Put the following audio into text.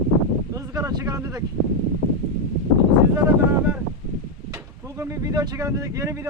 Izgara çekelim dedik. Sizlerle beraber bugün bir video çekelim dedik. Yeni video.